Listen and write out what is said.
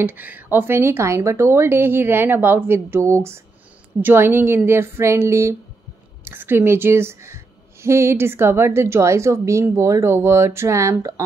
Of any kind, but all day he ran about with dogs, joining in their friendly scrimmages. He discovered the joys of being bowled over, tramped.